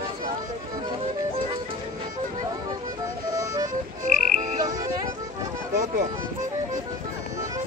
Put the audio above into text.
Pas encore.